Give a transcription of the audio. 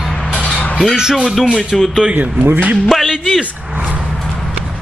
Ну еще вы думаете, в итоге мы въебали диск!